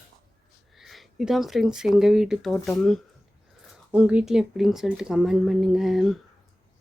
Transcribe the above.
இதான் ஃப்ரெண்ட்ஸ் எங்கள் வீட்டு தோட்டம். உங்கள் வீட்டில் எப்படின்னு சொல்லிட்டு கமெண்ட் பண்ணுங்கள்.